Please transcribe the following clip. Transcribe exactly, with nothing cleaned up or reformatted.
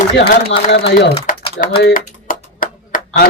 तिची हार मानणार नाही आहोत. त्यामुळे.